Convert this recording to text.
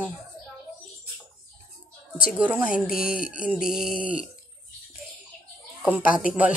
Siguro nga hindi compatible.